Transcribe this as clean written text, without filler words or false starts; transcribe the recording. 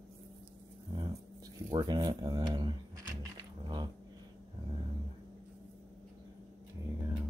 Yeah, just keep working it, and then just drop it off, and then there you go.